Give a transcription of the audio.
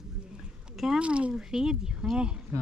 Calma aí o vídeo, é.